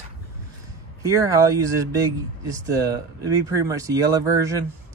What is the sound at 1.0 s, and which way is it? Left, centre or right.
Speech, centre.